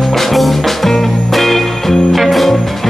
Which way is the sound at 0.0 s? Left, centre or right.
Centre.